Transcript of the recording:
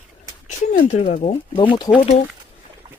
추우면 들어가고 너무 더워도.